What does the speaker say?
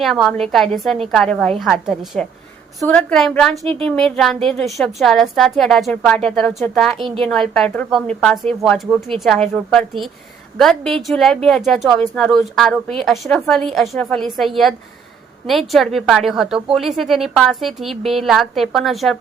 આ મામલે કાયદેસરની કાર્યવાહી હાથ ધરી છે. સુરત ક્રાઇમ બ્રાન્ચની ટીમે રાંદેર ઋષભ ચાર રસ્તાથી અડાજણ પાટિયા તરફ જતા Indian oil petrol પંપની પાસે વોચ ગોઠવી જાહેર રોડ પરથી ગત 2 જુલાઈ 2024ના રોજ આરોપી અશરફ અલી અશરફ અલી સૈયદ ને ઝડપી પાડ્યો હતો. પોલીસે તેની પાસેથી 2,53,000.